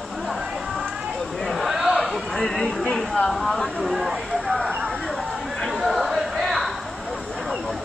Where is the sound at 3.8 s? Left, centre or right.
Centre.